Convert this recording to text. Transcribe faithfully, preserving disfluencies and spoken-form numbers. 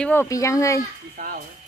รีโวปียังเฮ้ย ปีเศร้านะ